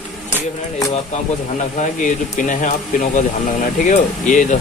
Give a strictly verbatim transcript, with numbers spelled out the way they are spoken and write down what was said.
ठीक है फ्रेंड, इस बात का आपको ध्यान रखना है कि ये जो पिन है, आप पिनों का ध्यान रखना है, ठीक है। ये।